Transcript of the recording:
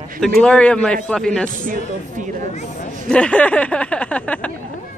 The glory of my fluffiness. Cute little fetus.